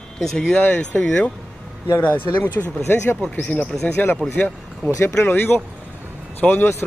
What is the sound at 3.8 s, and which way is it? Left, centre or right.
Speech, left.